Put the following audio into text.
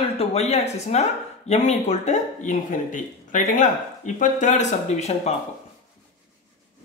To Y ஆக்சிஸ்னா m equal to infinity. ரைட்டுங்களா? இப்போ third subdivision பார்ப்போம்.